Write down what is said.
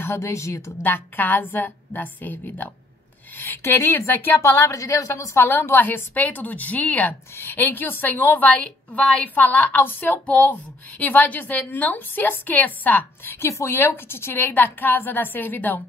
Do Egito, da casa da servidão. Queridos, aqui a palavra de Deus está nos falando a respeito do dia em que o Senhor vai falar ao seu povo e vai dizer: não se esqueça que fui eu que te tirei da casa da servidão.